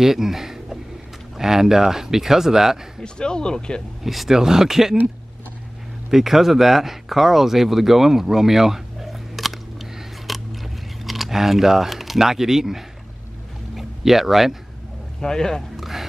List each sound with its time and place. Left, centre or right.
0.0 s speech: centre
3.0 s speech: centre
4.0 s speech: centre
4.3 s speech: centre
6.0 s a sound: centre
11.1 s speech: centre
15.1 s speech: centre
15.7 s music: centre